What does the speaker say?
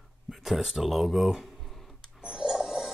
Bethesda logo.